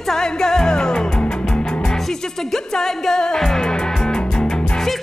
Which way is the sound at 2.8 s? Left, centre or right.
Centre.